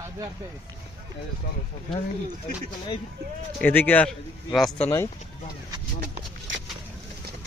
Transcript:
এদিকে আর রাস্তা নাই।